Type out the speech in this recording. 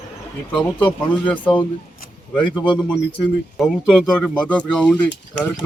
ఈ ప్రభుత్వం పనులు చేస్తూ ఉంది. రైతు బంధు మొన్న ఇచ్చింది. ప్రభుత్వంతో మద్దతుగా ఉండి కార్యక్రమం.